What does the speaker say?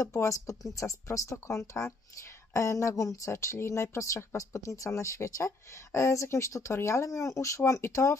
To była spódnica z prostokąta na gumce, czyli najprostsza chyba spódnica na świecie. Z jakimś tutorialem ją uszyłam i to.